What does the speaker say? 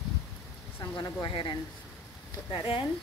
So I'm gonna go ahead and put that in.